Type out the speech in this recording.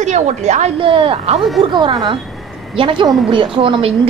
சரியா ஓட்டலையா, இல்லை அவன் குறுக்க வரானா, எனக்கே ஒன்றும் புரியல. ஸோ நம்ம இங்கே.